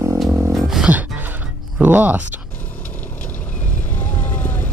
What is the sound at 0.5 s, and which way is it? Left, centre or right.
Music, centre.